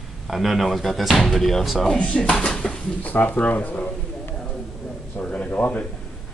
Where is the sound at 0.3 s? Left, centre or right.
Centre.